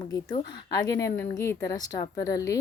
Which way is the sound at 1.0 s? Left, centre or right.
Centre.